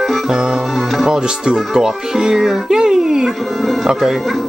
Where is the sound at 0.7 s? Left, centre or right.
Centre.